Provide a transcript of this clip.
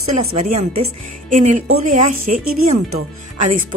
De las variantes en el oleaje y viento, a disposición.